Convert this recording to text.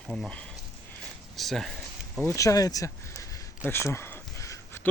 Воно все виходить. Так що.